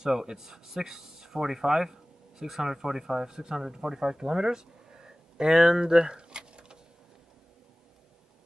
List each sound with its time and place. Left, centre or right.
0.0 s speech: centre